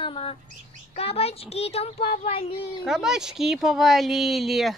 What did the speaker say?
Мама, кабачки там повалили. Кабачки повалили.